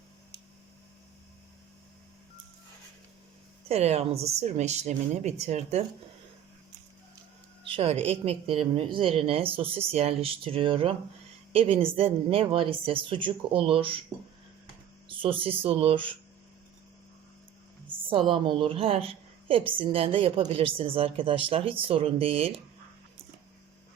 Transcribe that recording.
Tereyağımızı sürme işlemini bitirdim. Şöyle ekmeklerimin üzerine sosis yerleştiriyorum. Evinizde ne var ise sucuk olur, sosis olur, salam olur, hepsinden de yapabilirsiniz arkadaşlar. Hiç sorun değil.